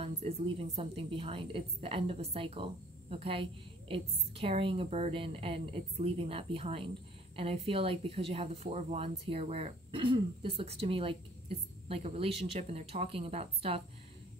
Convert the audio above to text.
Is leaving something behind. It's the end of a cycle, okay? It's carrying a burden and it's leaving that behind. And I feel like because you have the Four of Wands here, where this looks to me like it's like a relationship and they're talking about stuff.